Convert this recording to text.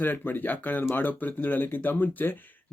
Select ಮಾಡಿ. ಯಾಕಂದ್ರೆ ನಾನು ಮಾಡೋ ಪ್ರತಿಯೊಂದು ಮುಂಚೆ.